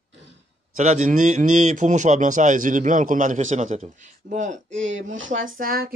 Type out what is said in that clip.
Sètadi, ni pou mouchwa blan sa, Èzili blan, l konn manifeste nan tèt ou? Bon, e mouchwa sa ki.